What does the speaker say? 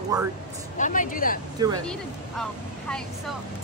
Worked. I might do that. Do it. We need to, oh, hi. So.